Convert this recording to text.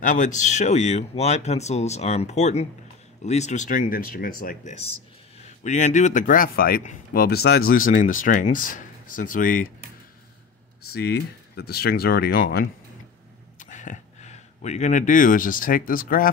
I would show you why pencils are important, at least with stringed instruments like this. What you're going to do with the graphite, well, besides loosening the strings, since we see that the strings are already on, what you're going to do is just take this